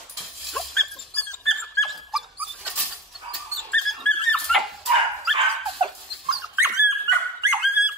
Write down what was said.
(no speech)